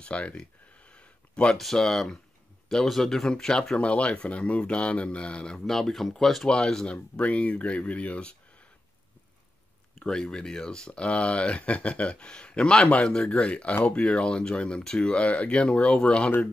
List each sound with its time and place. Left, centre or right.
0.0 s speech: left
0.8 s a sound: left
1.6 s speech: centre
3.7 s speech: left
5.7 s speech: centre
7.2 s speech: left
10.0 s speech: centre